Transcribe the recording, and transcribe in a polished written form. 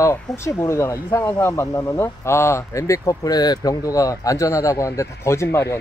혹시 모르잖아. 이상한 사람 만나면은 아, MB 커플의 병도가 안전하다고 하는데 다 거짓말이었네.